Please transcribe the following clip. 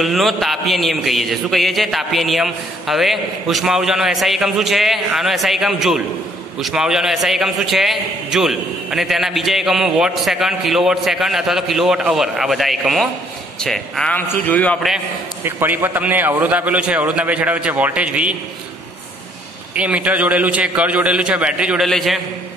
જૂલનો તાપીય નિયમ કહીએ છીએ. શું કહીએ છીએ? તાપીય નિયમ. હવે ઉષ્મા ઉર્જાનો એસઆઈ એકમ શું છે? આનો એસઆઈ એકમ જૂલ. ઉષ્મા ઉર્જાનો એસઆઈ એકમ શું છે? જૂલ. અને તેના બીજા એકમો vote second, kilowatt second અથવા તો કિલોવોટ અવર, આ બધા એકમો છે. આમ શું જોયું આપણે? એક પરિપથ તમને અવરોધ આપેલો છે, અવરોધના બે છેડા વચ્ચે વોલ્ટેજ વી, એ મીટર જોડેલું છે, કર જોડેલું છે, બેટરી જોડેલી છે.